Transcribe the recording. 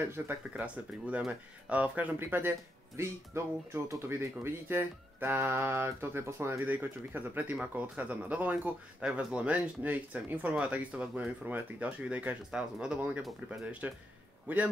Že takto krásne pribúdame. V každom prípade, vy dobu, čo toto videjko vidíte, tak toto je posledné videjko, čo vychádza predtým, ako odchádzam na dovolenku, tak vás len menej chcem informovať, takisto vás budem informovať v tých ďalších videjkách, že stále som na dovolenke, po prípade ešte budem.